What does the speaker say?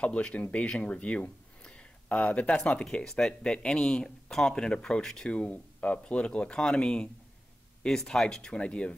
Published in Beijing Review, that that's not the case, that any competent approach to political economy is tied to an idea of